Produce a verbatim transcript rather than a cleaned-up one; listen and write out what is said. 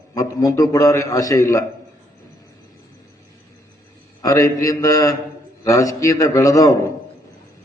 ಮತ್ತು ಮುಂದೂ ಕೂಡ ಅವ್ರಿಗೆ ಆಸೆ ಇಲ್ಲ. ಆದ್ರೆ ಇದರಿಂದ ರಾಜಕೀಯದ ಬೆಳೆದವರು.